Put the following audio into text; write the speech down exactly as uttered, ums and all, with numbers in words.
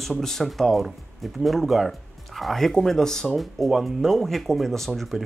Sobre o Centauro, em primeiro lugar, a recomendação ou a não recomendação de.